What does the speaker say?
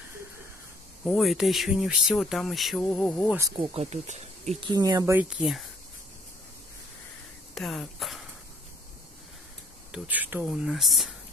Ой, это еще не все. Там еще ого-го, сколько тут. Идти не обойти. Так. Тут что у нас?